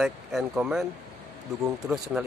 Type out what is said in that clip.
Like and comment, dukung terus channel.